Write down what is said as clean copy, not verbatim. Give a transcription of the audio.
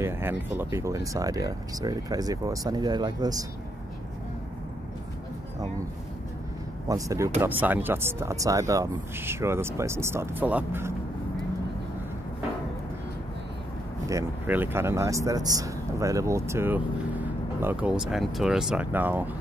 A handful of people inside here. It's really crazy for a sunny day like this. Once they do put up signage outside, I'm sure this place will start to fill up. Again, really kind of nice that it's available to locals and tourists right now.